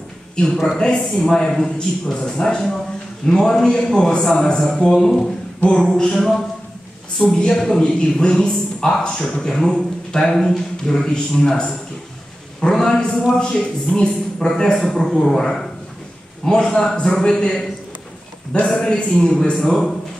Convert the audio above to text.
І в протесті має бути чітко зазначено норми якого саме закону порушено суб'єктом, який виніс акт, що потягнув певні юридичні наслідки. Проаналізувавши зміст протесту прокурора, можна зробити безапеляційний висновок.